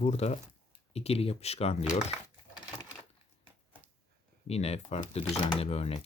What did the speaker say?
Burada ikili yapışkan diyor. Yine farklı düzenleme örnek.